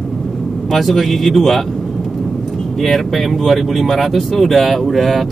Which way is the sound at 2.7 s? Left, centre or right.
Centre.